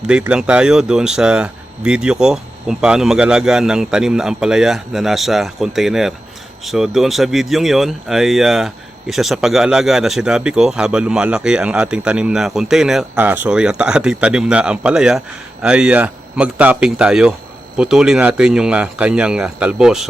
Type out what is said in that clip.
Update lang tayo doon sa video ko kung paano mag-alaga ng tanim na ampalaya na nasa container. So doon sa video yon ay isa sa pag-aalaga na sinabi ko habang lumalaki ang ating tanim na container, sorry, ang ating tanim na ampalaya ay magtopping tayo. Putulin natin yung kanyang talbos.